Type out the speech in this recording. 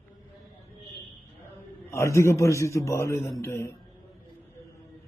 ఆర్థిక పరిస్థితి బాగాలేదంటే.